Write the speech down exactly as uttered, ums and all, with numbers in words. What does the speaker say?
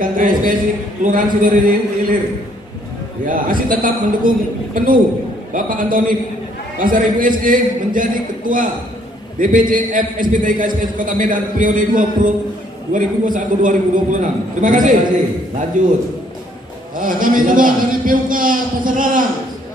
K S P S I Kelurahan Sidoriri Ilir ya. Masih tetap mendukung penuh Bapak Antoni Pasaribu S E menjadi Ketua D P C F S P T I K S P S I Kota Medan periode dua ribu dua puluh satu dua ribu dua puluh enam. Terima kasih. Terima kasih. Lanjut. Ah, kami juga dari P U K Pasar Larang.